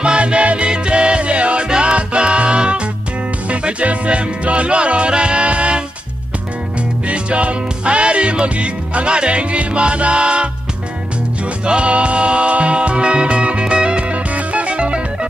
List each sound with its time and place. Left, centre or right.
0.0 s music: right
3.4 s music: right
7.1 s music: right
11.6 s music: right